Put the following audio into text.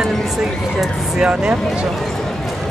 Elimize yükleriz ya, ne yapacağız?